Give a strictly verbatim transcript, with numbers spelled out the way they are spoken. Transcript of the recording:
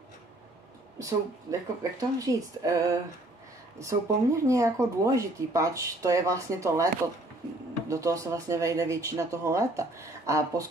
Jsou, jako, jak to mám říct, uh, jsou poměrně jako důležitý, páč to je vlastně to léto, do toho se vlastně vejde většina toho léta. A po